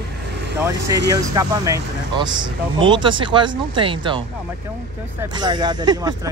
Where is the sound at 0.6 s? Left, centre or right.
Centre.